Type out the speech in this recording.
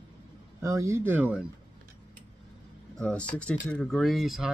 How are you doing? 62 degrees, high.